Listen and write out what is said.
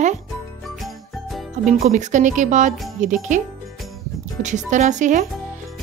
है। अब इनको मिक्स करने के बाद ये देखें कुछ इस तरह से है।